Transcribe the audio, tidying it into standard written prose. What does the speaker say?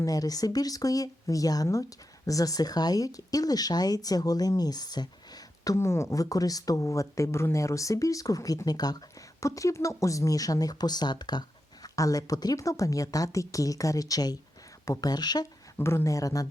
Брунери сибірської в'януть, засихають і лишається голе місце. Тому використовувати брунеру сибірську в квітниках потрібно у змішаних посадках. Але потрібно пам'ятати кілька речей. По-перше, брунера на